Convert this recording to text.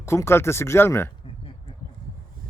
Kum kalitesi güzel mi?